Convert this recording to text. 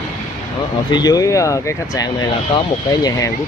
Ở phía dưới cái khách sạn này là có một cái nhà hàng.